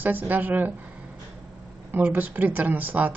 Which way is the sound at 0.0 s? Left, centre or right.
Right.